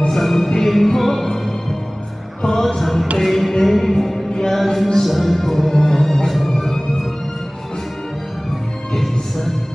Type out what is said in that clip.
曾變魔，可曾被你欣賞過？其實。